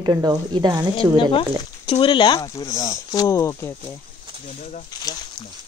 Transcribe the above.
ുണ്ടോ? ഇതാണ് ചൂരൽ. ചൂരലാ? ഓ, okay okay.